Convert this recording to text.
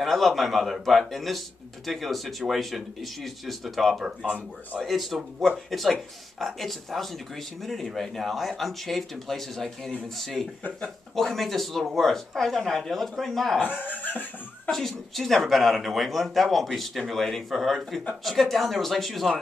And I love my mother, but in this particular situation, she's just the topper. It's the worst. It's the worst. It's like, it's 1,000 degrees humidity right now. I'm chafed in places I can't even see. What can make this a little worse? I got an idea. Let's bring Ma. She's never been out of New England. That won't be stimulating for her. She got down there, it was like she was on an